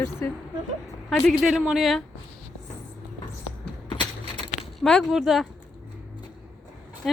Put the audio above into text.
Hadi gidelim oraya. Bak burada.